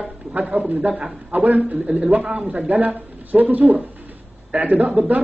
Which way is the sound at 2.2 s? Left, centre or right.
Right.